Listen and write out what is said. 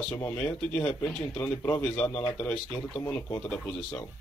Seu momento e de repente entrando improvisado na lateral esquerda, tomando conta da posição.